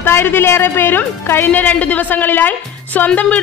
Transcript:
10,000-ത്തിലേറെ പേരും കഴിഞ്ഞ 2 ദിവസങ്ങളിലായി സ്വന്തം.